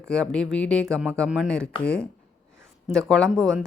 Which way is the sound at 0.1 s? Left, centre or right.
Centre.